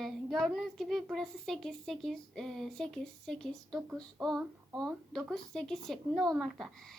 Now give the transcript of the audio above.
Gördüğünüz gibi burası 8, 8, 8, 8, 9, 10, 10, 9, 8 şeklinde olmakta.